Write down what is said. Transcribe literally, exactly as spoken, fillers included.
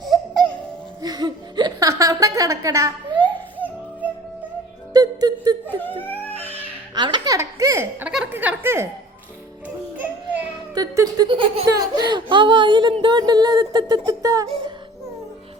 അവിടെ കിടക്കടാ. തു, തു, തു, തു, തു. അവിടെ കിടക്ക്, അവിടെ കിടക്ക്, കിടക്ക്. തു, തു, തു, തു, തു. ആ വായിലെന്തോ ഉണ്ടല്ലോ. തു, തു, തു, തു, തു.